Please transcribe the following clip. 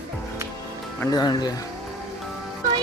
വണ്ടി വണ്ടി.